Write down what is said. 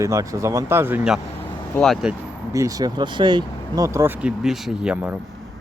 Інакше завантаження, платять більше грошей, але трошки більше гемору.